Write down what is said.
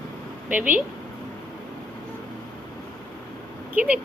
Baby কি?